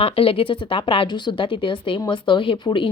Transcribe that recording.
लगेचच आता प्राजूसुद्धा तिथे असते. मस्त हे फूड.